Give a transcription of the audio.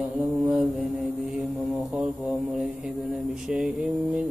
يعلم ما بين أيديهم وما خلفهم ولا يحيطون بشيء من.